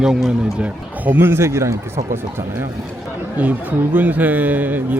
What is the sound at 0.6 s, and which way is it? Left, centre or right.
Speech, right.